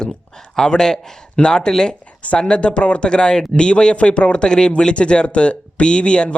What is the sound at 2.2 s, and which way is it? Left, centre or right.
Speech, left.